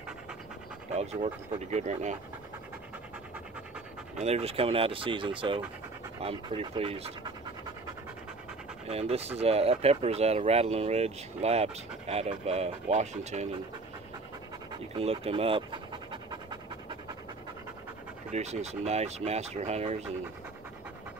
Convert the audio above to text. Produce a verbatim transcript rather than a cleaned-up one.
Dogs are working pretty good right now. And they're just coming out of season, so I'm pretty pleased. And this is uh, that pepper is out of Rattling Ridge Labs out of uh, Washington, and you can look them up. Producing some nice master hunters and